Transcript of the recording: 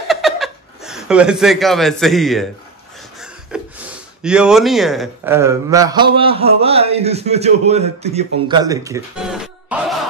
वैसे का वैसे ही है। ये वो नहीं है मैं हवा हवा इसमें जो वो रहती है पंखा लेके।